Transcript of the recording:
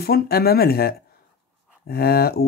أمام الهاء. هؤلاء.